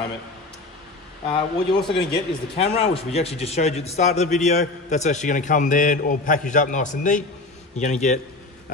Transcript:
Moment. What you're also going to get is the camera, which we actually just showed you at the start of the video. That's actually going to come there, all packaged up nice and neat. You're going to get